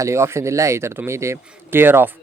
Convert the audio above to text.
खाली ऑप्शन दिला आहे, तर तुम्ही इथे केअर ऑफ.